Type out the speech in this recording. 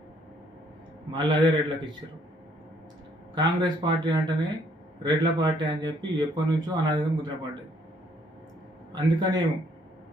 మళ్ళీ అదే రెడ్లకు ఇచ్చారు. కాంగ్రెస్ పార్టీ అంటేనే రెడ్ల పార్టీ అని చెప్పి ఎప్పటి నుంచో అనాదిగా ముద్రపడ్డది. అందుకనేమో.